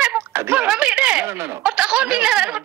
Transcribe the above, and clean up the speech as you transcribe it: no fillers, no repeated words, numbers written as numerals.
Haddii Xumi dheh. No, no, no. Horta aqoon mii leedahay.